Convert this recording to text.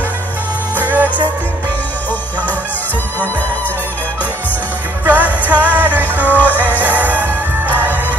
เพื่อจะได้มีโอกาสสัมผัส กับรักแท้ด้วยตัวเอง